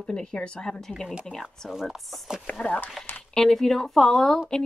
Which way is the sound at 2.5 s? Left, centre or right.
Left.